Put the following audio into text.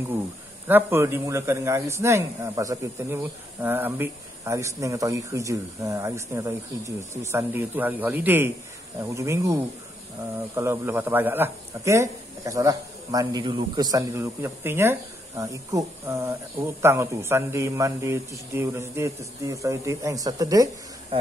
Minggu. Kenapa dimulakan dengan hari Senin? Pasal kita ni ambil hari Senin atau hari kerja. Hari Senin atau hari kerja. So, Sunday tu hari holiday, hujung minggu. Kalau belum patah barat lah. Okey, tak kisahlah Monday dulu ke Sunday dulu ke. Yang pentingnya ikut urutan tu. Sunday, Monday, Tuesday, Wednesday, Thursday, Friday and Saturday.